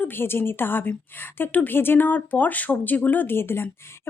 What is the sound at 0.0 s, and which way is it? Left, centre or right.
A woman's voice, left.